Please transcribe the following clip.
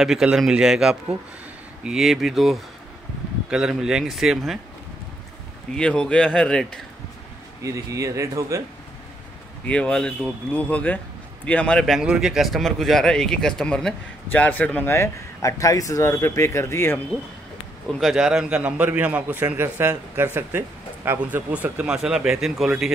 भी कलर मिल जाएगा आपको, ये भी दो कलर मिल जाएंगे, सेम है। ये हो गया है रेड, ये देखिए ये रेड हो गए, ये वाले दो ब्लू हो गए। ये हमारे बेंगलुरु के कस्टमर को जा रहा है, एक ही कस्टमर ने 4 सेट मंगाए, 28,000 रुपये पे कर दिए हमको, उनका जा रहा है। उनका नंबर भी हम आपको सेंड कर सकते, आप उनसे पूछ सकते। माशाल्लाह बेहतरीन क्वालिटी है।